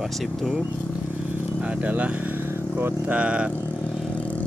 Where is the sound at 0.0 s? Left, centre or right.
Centre.